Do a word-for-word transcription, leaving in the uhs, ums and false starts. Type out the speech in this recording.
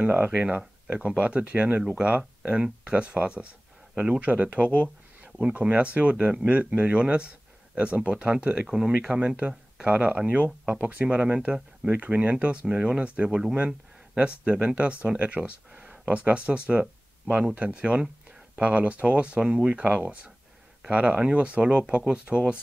En la arena. El combate tiene lugar en tres fases. La lucha de toro, un comercio de mil millones, es importante económicamente. Cada año aproximadamente mil quinientos millones de volúmenes de ventas son hechos. Los gastos de manutención para los toros son muy caros. Cada año solo pocos toros.